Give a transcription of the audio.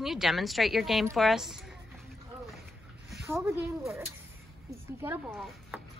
Can you demonstrate your game for us? How the game works is you get a ball.